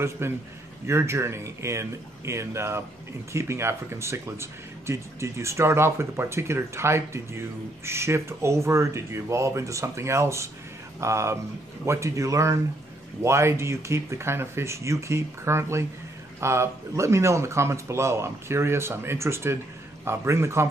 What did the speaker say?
Has been your journey in keeping African cichlids? Did you start off with a particular type? Did you shift over? Did you evolve into something else? What did you learn? Why do you keep the kind of fish you keep currently? Let me know in the comments below. I'm curious. I'm interested. Bring the conversation.